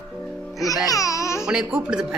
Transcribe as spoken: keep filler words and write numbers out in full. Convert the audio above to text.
இங்க பாரு, உன்னை கூப்பிடுது பாரு.